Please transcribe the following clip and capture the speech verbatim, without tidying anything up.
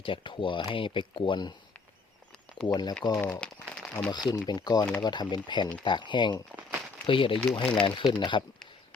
จากถั่วให้ไปกวน กวนแล้วก็เอามาขึ้นเป็นก้อนแล้วก็ทำเป็นแผ่นตากแห้ง เพื่อยืดอายุให้นานขึ้นนะครับ